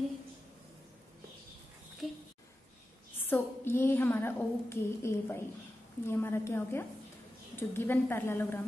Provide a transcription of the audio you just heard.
Okay, सो ये हमारा OKAY, ये हमारा क्या हो गया, जो गिवन पैरेललोग्राम।